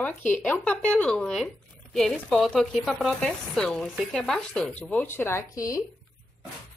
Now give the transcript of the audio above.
Aqui é um papelão, né? E eles botam aqui pra proteção. Esse aqui é bastante. Eu vou tirar aqui.